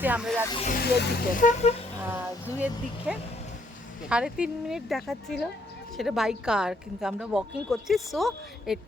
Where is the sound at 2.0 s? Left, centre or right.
Centre.